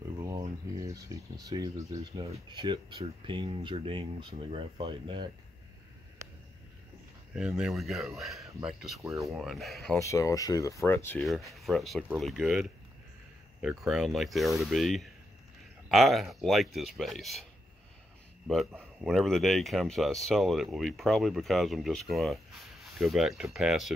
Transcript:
Move along here so you can see that there's no chips or pings or dings in the graphite neck. And there we go, back to square one. Also, I'll show you the frets here. Frets look really good. They're crowned like they are to be. I like this bass, but whenever the day comes I sell it, it will be probably because I'm just going to go back to passive.